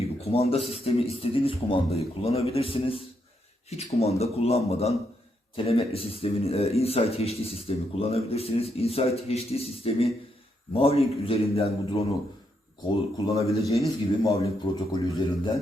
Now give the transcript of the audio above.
Gibi kumanda sistemi, istediğiniz kumandayı kullanabilirsiniz. Hiç kumanda kullanmadan telemetri sistemini, Insight HD sistemi kullanabilirsiniz. Insight HD sistemi Mavlink üzerinden bu drone'u kullanabileceğiniz gibi Mavlink protokolü üzerinden.